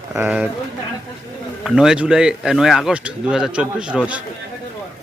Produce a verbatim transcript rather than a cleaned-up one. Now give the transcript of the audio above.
নয় জুলাই, নয় আগস্ট দু হাজার চব্বিশ রোজ।